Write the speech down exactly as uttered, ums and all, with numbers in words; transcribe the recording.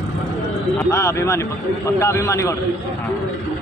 ಹಾಂ, ಅಭಿಮಾನಿ, ಪಕ್ಕ ಅಭಿಮಾನಿಗಳು. ಹಾಂ.